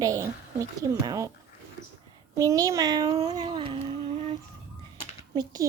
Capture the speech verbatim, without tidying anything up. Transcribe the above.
แดง มิกกี้เมาส์ มินนี่เมาส์น่ารัก มิกกี้